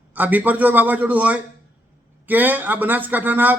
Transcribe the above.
આ બિપરજોય વાવાઝોડું હોય કે આ બનાસકાંઠાના.